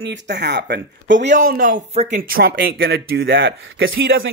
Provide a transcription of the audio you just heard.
Needs to happen. But we all know frickin' Trump ain't gonna do that because he doesn't.